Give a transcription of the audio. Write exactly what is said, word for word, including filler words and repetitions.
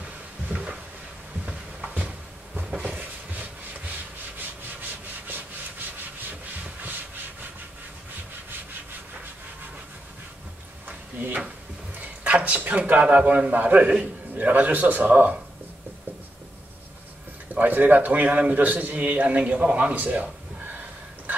이 가치평가라고 하는 말을 여러 가지로 써서 화이트헤드가 동일한 의미로 쓰지 않는 경우가 왕왕 있어요.